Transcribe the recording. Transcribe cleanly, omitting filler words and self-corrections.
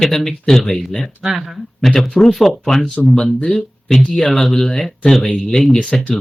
Academic தேவையில்லை. மற்ற proof of ஃபண்ட்ஸும் வந்து பெரிய அளவில் தேவையில்லை இங்கே செட்டில்.